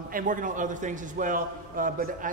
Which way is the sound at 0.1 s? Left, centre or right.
Right.